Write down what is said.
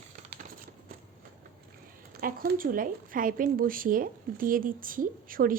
এখন চুলায় fry pan বসিয়ে দিয়ে দিচ্ছি সরিষা।